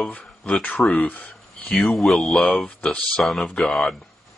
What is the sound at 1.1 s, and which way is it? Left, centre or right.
Speech, left.